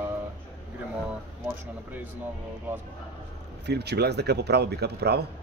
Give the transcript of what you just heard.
Gremo močno naprej z novo glasbo. Filip, če bi lahko zdaj kaj popravil, bi kaj popravil?